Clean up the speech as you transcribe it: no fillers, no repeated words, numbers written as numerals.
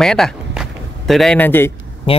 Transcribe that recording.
Mét à. Từ đây nè anh chị, ngang.